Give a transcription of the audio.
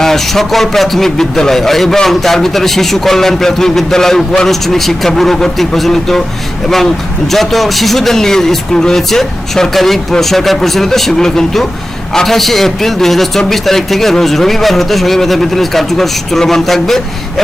সকল প্রাথমিক বিদ্যালয় এবং তার ভিতরে শিশু কল্যাণ প্রাথমিক বিদ্যালয়, উপ আনুষ্ঠানিক শিক্ষা ব্যুরো কর্তৃক পরিচালিত এবং যত শিশুদের নিয়ে স্কুল রয়েছে সরকার পরিচালিত, সেগুলো কিন্তু 28শে এপ্রিল 2024 তারিখ থেকে রোজ রবিবার হতে সরকারি প্রাথমিক বিদ্যালয় কার্যকর চলমান থাকবে।